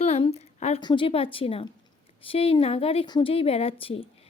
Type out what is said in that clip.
আর খুঁজে পাচ্ছি না, সেই নাগাড়ে খুঁজেই বেড়াচ্ছি।